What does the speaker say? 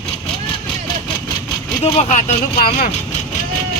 Itu ba khat tan thu pam a.